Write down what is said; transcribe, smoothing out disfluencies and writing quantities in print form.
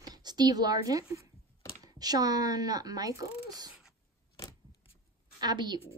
Steve Largent, Shawn Michaels, Abby